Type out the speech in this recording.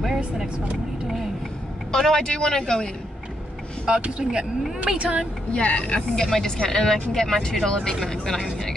Where is the next one? What are you doing? Oh no, I do want to go in. Oh, because we can get me time. Yeah, I can get my discount and I can get my $2 Big Mac that I'm going to